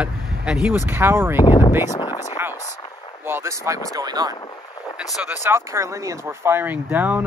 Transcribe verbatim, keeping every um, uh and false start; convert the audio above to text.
And he was cowering in the basement of his house while this fight was going on. And so the South Carolinians were firing down.